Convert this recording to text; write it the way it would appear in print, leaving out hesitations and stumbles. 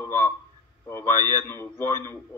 Jednu vojnu.